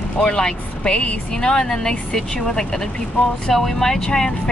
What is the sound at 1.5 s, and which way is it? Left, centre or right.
Speech, centre.